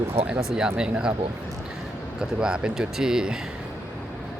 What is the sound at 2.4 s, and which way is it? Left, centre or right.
Speech, centre.